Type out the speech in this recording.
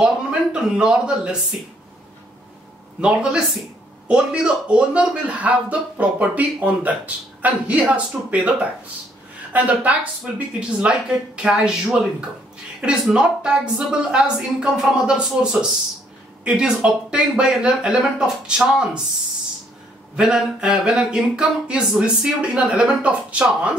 Government nor the lessee. Nor the lessee. Only the owner will have the property on that and he has to pay the tax. And the tax will be, it is like a casual income. It is not taxable as income from other sources. It is obtained by an element of chance. When an income is received in an element of chance,